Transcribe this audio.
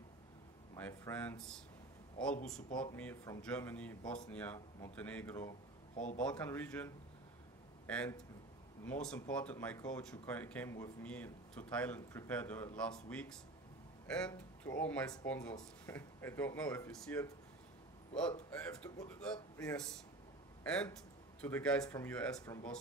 My friends, all who support me from Germany, Bosnia, Montenegro, whole Balkan region, and most important, my coach who came with me to Thailand, prepared the last weeks, and to all my sponsors. I don't know if you see it, but I have to put it up, yes. And to the guys from US, from Bosnia.